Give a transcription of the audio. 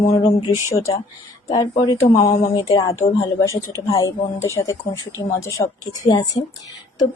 মনোরম দৃশ্যটা। তারপরে তো মামা মামিদের আদর ভালোবাসা, ছোট ভাই বোনদের সাথে খুনসুটি মজা সব কিছুই আছে। তো।